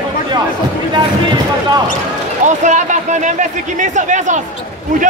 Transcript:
Azt a lábát már nem veszi ki, mi ez az? Ugye?